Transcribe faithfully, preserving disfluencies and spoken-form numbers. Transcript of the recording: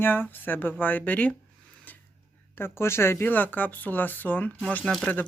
В себе в вайбері. Також біла капсула сон можна придбати.